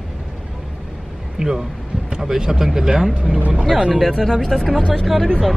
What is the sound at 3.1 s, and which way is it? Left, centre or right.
Speech, right.